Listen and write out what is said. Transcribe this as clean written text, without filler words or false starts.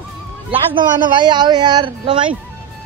लाज नमान भाइ, आओ यार। ल भाइ।